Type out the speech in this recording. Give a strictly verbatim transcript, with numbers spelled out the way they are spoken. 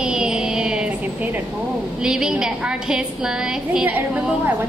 Yes, I can paint at home. Living that artist life. Yeah, yeah, I remember what I wanted.